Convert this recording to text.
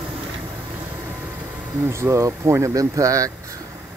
Here's the point of impact.